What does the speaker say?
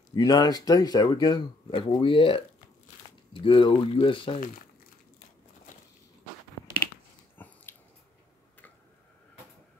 United States, there we go. That's where we at. The good old USA.